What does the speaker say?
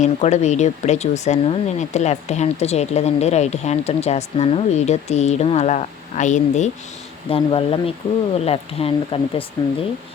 నేను కూడా వీడియో ఇప్పుడే చూశాను. నేనైతే లెఫ్ట్ హ్యాండ్తో చేయట్లేదండి, రైట్ హ్యాండ్తో చేస్తున్నాను. వీడియో తీయడం అలా అయ్యింది, దానివల్ల మీకు లెఫ్ట్ హ్యాండ్ కనిపిస్తుంది.